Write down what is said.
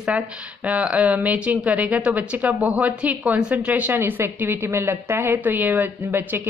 साथ मैचिंग करेगा। तो बच्चे का बहुत ही कंसंट्रेशन इस एक्टिविटी में लगता है, तो ये बच्चे के।